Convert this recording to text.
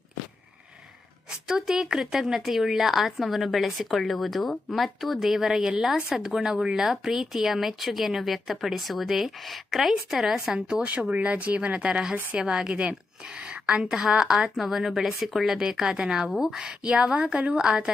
ಸ್ತುತಿ ಕೃತಜ್ಞತೆಯುಳ್ಳ ಆತ್ಮವನ್ನು ಬೆಳೆಸಿಕೊಳ್ಳುವುದು ಮತ್ತು ದೇವರ ಎಲ್ಲಾ ಸದ್ಗುಣವುಳ್ಳ ಪ್ರೀತಿಯ ಮೆಚ್ಚುಗೆಯನ್ನು ವ್ಯಕ್ತಪಡಿಸುವುದೇ ಕ್ರೈಸ್ತರ ಸಂತೋಷವುಳ್ಳ ಜೀವನದ ರಹಸ್ಯವಾಗಿದೆ. ಅಂತಹ ಆತ್ಮವನ್ನು ಬೆಳೆಸಿಕೊಳ್ಳಬೇಕಾದ ನಾವು ಯಾವಾಗಲೂ ಆತನ.